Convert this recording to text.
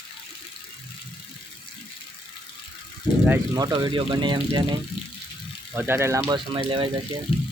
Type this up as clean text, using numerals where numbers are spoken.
Guys, મોટો video બને એમ છે નહીં, વધારે લાંબો સમય લેવાઈ જશે.